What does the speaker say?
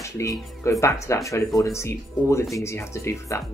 Actually go back to that Trello board and see all the things you have to do for that